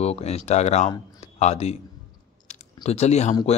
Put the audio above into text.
Instagram आदि। तो चलिए हमको।